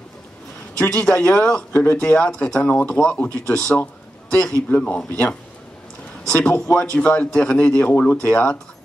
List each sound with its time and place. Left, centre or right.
0.7 s speech: centre
6.2 s a sound: centre
6.5 s speech: left
7.0 s speech: centre